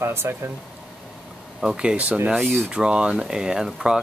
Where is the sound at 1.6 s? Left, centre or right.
Centre.